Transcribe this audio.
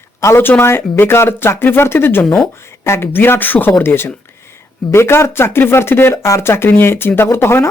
আলোচনায় বেকার চাকরি প্রার্থীদের জন্য এক বিরাট সুখবর দিয়েছেন। বেকার চাকরি প্রার্থীদের আর চাকরি নিয়ে চিন্তা করতে হবে না।